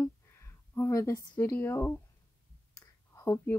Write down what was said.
Over this video. Hope you